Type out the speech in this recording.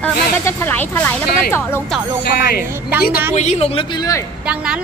มันก็จะถลายถลายแล้วมันก็เจาะลงเจาะลงประมาณนี้ ดังนั้น ยิ่งตะกุยยิ่งลงลึกเรื่อย ดังนั้น